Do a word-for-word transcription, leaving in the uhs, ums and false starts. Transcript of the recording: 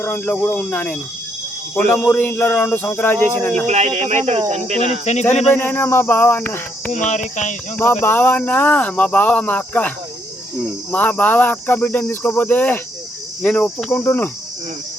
ఇంట్లో కూడా ఉన్నా నేను. కొండమూరి ఇంట్లో రెండు సంవత్సరాలు చేసిన. ఇప్పుడు ఆయన ఏమవుతాడు చనిపోయినా? చనిపోయిన ఆయన మా బావ అన్న, మా బావ అన్న, మా బావ మా అక్క, మా బావ అక్క బిడ్డను తీసుకోపోతే నేను ఒప్పుకుంటున్నాను.